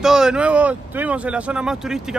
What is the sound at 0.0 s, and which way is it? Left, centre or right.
Speech, centre.